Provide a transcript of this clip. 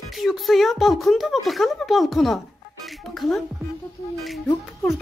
Yoksa ya balkonda mı? Bakalım mı balkona? Bakalım. Yok mu burada?